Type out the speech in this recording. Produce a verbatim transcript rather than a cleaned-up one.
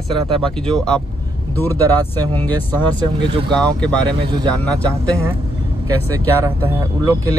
रहता है। बाकी जो आप दूर दराज से होंगे, शहर से होंगे, जो गांव के बारे में जो जानना चाहते हैं कैसे क्या रहता है, उन लोग के लिए।